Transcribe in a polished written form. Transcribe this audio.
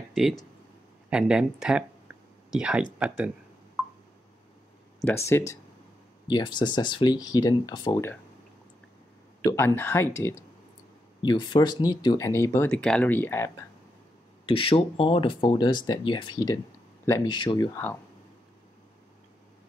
It and then tap the hide button. That's it. You have successfully hidden a folder. To unhide it, you first need to enable the Gallery app to show all the folders that you have hidden. Let me show you how.